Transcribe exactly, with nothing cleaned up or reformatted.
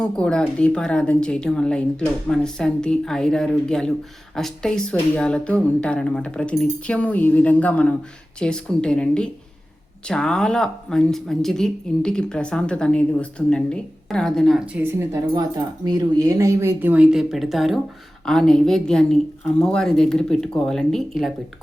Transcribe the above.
కూడా దీపారాధన చేయటం వల్ల ఇంట్లో మనశ్శాంతి, ఆయురారోగ్యాలు, అష్టైశ్వర్యాలతో ఉంటారనమాట. ప్రతినిత్యము ఈ విధంగా మనం చేసుకుంటేనండి చాలా మంచి మంచిది. ఇంటికి ప్రశాంతత అనేది వస్తుందండి. ఆరాధన చేసిన తర్వాత మీరు ఏ నైవేద్యం అయితే పెడతారో ఆ నైవేద్యాన్ని అమ్మవారి దగ్గర పెట్టుకోవాలండి. ఇలా పెట్టుకో.